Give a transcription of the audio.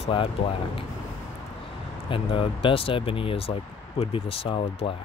Flat black. And the best ebony is like would be the solid black.